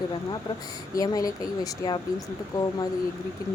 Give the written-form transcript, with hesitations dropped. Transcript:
விட்டுறாங்க. அப்புறம் என் மேலே கை வச்சிட்டியா அப்படின்னு சொல்லிட்டு கோவமாக எகிரிட்டு.